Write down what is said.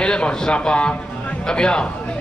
彼个嘛是300，要不要？